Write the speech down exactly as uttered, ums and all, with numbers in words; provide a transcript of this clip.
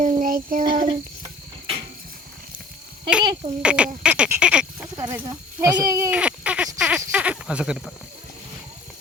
हे घे. कसं करायचं? हे घे, घे. असं करता.